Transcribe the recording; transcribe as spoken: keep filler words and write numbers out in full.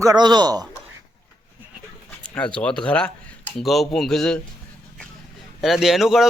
કરો છો? આ જોત ખરા, ગૌ પૂંખ છે. એટલે દેનું કરો.